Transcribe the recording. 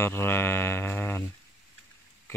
Keren.